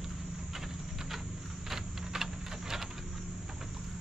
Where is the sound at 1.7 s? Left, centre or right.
Centre.